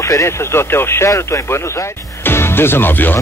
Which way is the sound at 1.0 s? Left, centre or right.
Left.